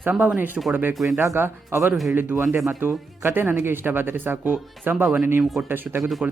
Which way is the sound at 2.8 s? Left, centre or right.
Right.